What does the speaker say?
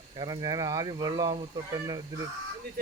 കാരണം ഞാൻ ആദ്യം വെള്ളമാകുമ്പോൾ തൊട്ട് തന്നെ ഇതിൽ.